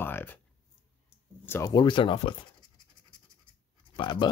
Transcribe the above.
5. So what are we starting off with? $5.